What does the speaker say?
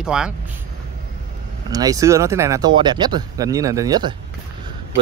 Thoáng. Ngày xưa nó thế này là to đẹp nhất rồi, gần như là đẹp nhất rồi.